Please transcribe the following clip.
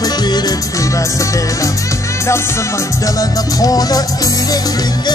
We greeted Hugh Masekela. Nelson Mandela in the corner, eating, drinking.